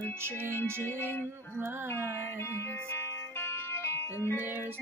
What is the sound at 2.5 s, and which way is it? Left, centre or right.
Music, left.